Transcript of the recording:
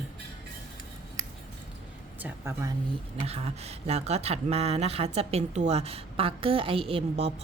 จะประมาณนี้นะคะ แล้วก็ถัดมานะคะจะเป็นตัว Parker IM Ball.